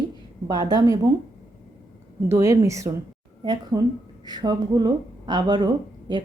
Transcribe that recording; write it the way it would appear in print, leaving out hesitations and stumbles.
বাদাম এবং দইয়ের মিশ্রণ। এখন সবগুলো আবারও।